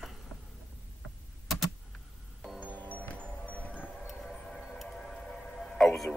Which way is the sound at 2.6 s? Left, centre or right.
Left.